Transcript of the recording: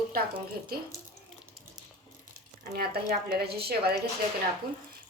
टाकून घेते. आणि आता हे आपल्याला जे शेवाळे घेतले होते ना आपण.